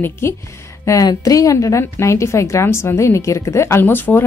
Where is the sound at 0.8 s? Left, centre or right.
Left.